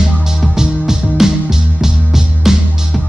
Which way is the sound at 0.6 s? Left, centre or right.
Centre.